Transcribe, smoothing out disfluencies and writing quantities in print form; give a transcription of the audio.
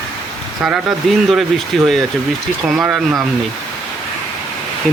সারাটা দিন ধরে বৃষ্টি হয়ে যাচ্ছে, বৃষ্টি কমার আর নাম নেই।